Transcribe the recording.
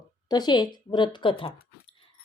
तसेच व्रतकथा.